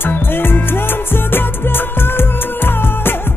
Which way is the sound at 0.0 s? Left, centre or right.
Left.